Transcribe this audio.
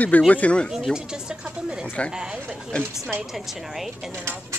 Be with you in a minute. You need to just a couple minutes, okay? But he needs my attention, all right? And then I'll.